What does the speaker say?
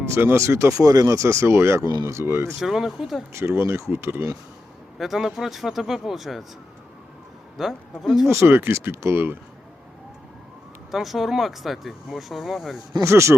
Це на світофорі на це село, як воно називається? Червоный хутор? Червоний хутор, да. Это напротив АТБ получается. Да? Напротив. Мусор якийсь підпалили. Там шаурма, кстати. Может, шаурма горит? Може, що?